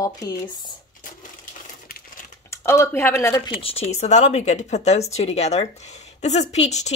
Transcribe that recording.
Piece. Oh, look, we have another Peach Tea, so that'll be good to put those two together. This is Peach Tea.